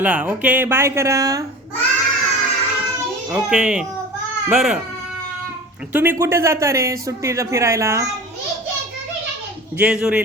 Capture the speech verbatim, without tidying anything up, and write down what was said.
चला, okay, bye करा. Okay, बरं, तुम्ही कुठे जाता रे सुट्टीला फिरायला? जेजुरी.